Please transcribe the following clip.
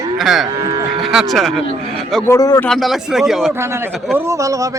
হ্যাঁ, আচ্ছা, গরুরও ঠান্ডা লাগছে নাকি আবার? গরুও ঠান্ডা লাগছে, গরুও ভালোভাবে।